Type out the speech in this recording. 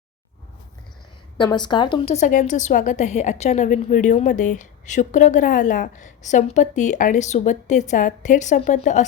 नमस्कार, तुमचं सगळ्यांचं स्वागत आहे आजच्या नवीन व्हिडिओमध्ये. शुक्र ग्रहाला संपत्ती आणि सुबत्तेचा थेट संबंध.